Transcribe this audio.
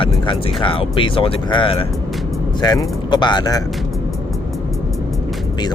หนึ่งคันสีขาวปี 2015 นะ แสนกว่าบาทนะฮะ ปี